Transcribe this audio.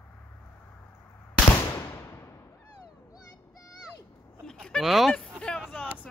Well, That was awesome.